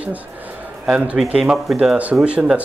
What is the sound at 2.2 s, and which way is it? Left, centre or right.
Speech, centre.